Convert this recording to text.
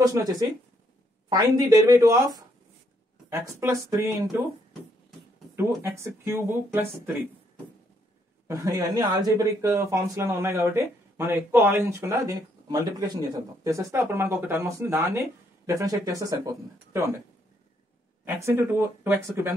Question వచ్చేసి find the derivative of x plus 3 into 2x cube plus 3. ఇవన్నీ algebraic forms లోనే ఉన్నాయి కాబట్టి మనం ఎక్కువ ఆలోచించకుండా దీనికి మల్టిప్లికేషన్ చేసేద్దాం. చేసేస్తే అప్పుడు మనకు ఒక టర్మ్ వస్తుంది, దాన్ని డిఫరెన్షియేట్ చేస్తే సరిపోతుంది. చూడండి, x into 2 2x cube.